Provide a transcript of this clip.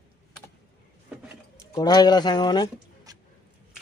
କଢ଼ା ହେଇଗଲା ସାଙ୍ଗମାନେ।